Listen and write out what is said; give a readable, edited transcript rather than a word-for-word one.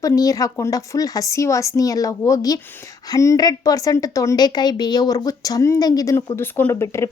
ನೀರು ಹಾಕ್ಕೊಂಡು ಫುಲ್ ಹಸಿ ವಾಸನೆ ಎಲ್ಲ ಹೋಗಿ 100% ತೊಂಡೆಕಾಯಿ ಬೇಯೋವರೆಗೂ ಚಂದಂಗೆ ಇದನ್ನು ಕುದಿಸ್ಕೊಂಡು ಬಿಟ್ರಿ.